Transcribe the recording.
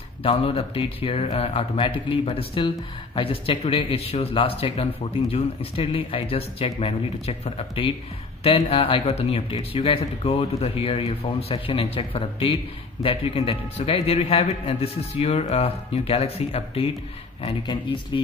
download update here automatically, but still I just checked today, it shows last checked on 14 June. Instantly I just checked manually to check for update. Then I got the new updates. You guys have to go to the here your phone section and check for update that you can get it. So guys, there you have it, and this is your new Galaxy update, and you can easily